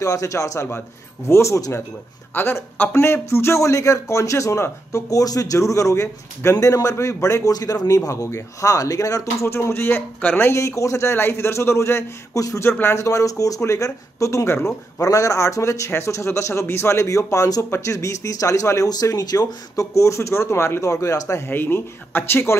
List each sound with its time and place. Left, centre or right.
0.0 s speech: left
0.7 s a man's voice: left
10.5 s a man's voice: left
12.9 s speech: left
15.0 s a man's voice: left
17.9 s speech: left
18.9 s speech: left
21.5 s a man's voice: left